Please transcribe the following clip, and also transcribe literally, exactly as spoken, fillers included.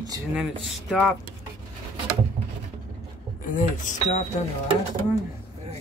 And then it stopped. And then it stopped on the last one.